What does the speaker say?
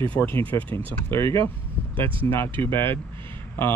14, 15. So there you go. That's not too bad.